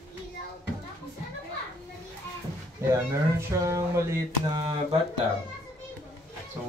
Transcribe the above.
Ayan, meron siyang maliit na bathtub. So,